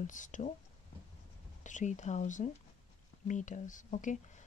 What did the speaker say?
To 3000 meters. Okay.